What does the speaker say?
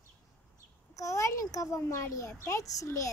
Ковальникова Мария, 5 лет.